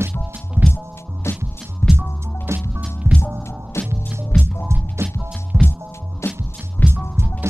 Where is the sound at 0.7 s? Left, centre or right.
Left.